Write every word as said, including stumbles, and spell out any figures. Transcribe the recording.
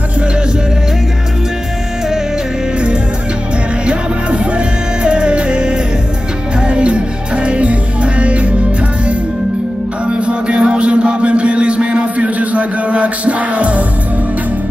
I try to say they ain't got a man, and they all my friends. Hey, hey, hey, hey. I've been fucking hoes and popping pillies, man, I feel just like a rock star.